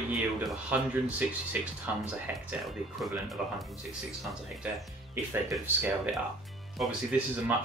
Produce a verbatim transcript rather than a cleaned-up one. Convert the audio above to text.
Yield of a hundred and sixty-six tonnes a hectare, or the equivalent of a hundred and sixty-six tonnes a hectare, if they could have scaled it up. Obviously this is a much